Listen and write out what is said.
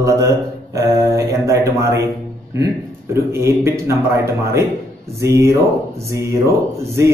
എന്തായിട്ട് മാറി? ഒരു 8 ബിറ്റ് നമ്പറായിട്ട് മാറി. 0 0 0.